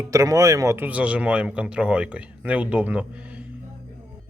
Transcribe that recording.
Тримаємо, а тут зажимаємо контрагайкою. Неудобно.